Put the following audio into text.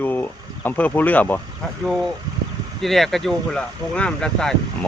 อยู่อำเภอภูเรือบ่ อยู่ที่แรกก็อยู่พุ่นล่ะโรงงามด้านใต้